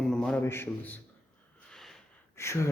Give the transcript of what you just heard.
Numara 5 yıldız. Şöyle.